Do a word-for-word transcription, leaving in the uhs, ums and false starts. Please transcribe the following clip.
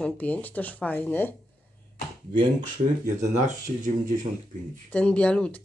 Pięć, też fajny. Większy jedenaście dziewięćdziesiąt pięć. Ten bialutki.